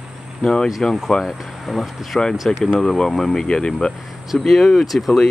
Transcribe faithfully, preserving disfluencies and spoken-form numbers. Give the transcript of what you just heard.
No, he's gone quiet. I'll have to try and take another one when we get him, but it's a beautiful